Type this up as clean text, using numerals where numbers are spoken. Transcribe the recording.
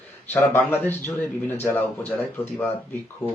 সারা বাংলাদেশ জুড়ে বিভিন্ন জেলা উপজেলায় প্রতিবাদ, বিক্ষোভ।